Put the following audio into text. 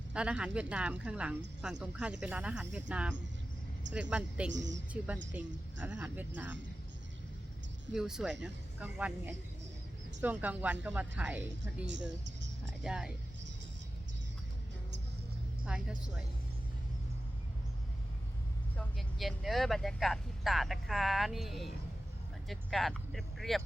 ร้านอาหารเวียดนามข้างหลัง ฝั่งตรงข้ามจะเป็นร้านอาหารเวียดนาม เรียกบ้านเต็งชื่อบ้านเต็งร้านอาหารเวียดนาม วิวสวยเนอะกลางวันไง ช่วงกลางวันก็มาถ่ายพอดีเลยถ่ายได้ ร้านก็สวย ช่วงเย็นๆเด้อบรรยากาศที่ตราดนะคะ นี่ บรรยากาศเรียบๆ